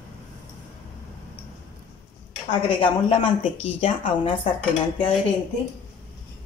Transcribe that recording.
Agregamos la mantequilla a una sartén antiadherente.